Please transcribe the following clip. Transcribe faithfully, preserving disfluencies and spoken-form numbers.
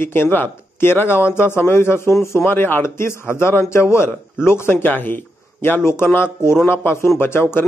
केंद्रात तेरा गावांचा समावेश असून सुमारे अडतीस हजारांच्या वर लोकसंख्या आहे. या लोकांना कोरोनापासून बचाव करणे.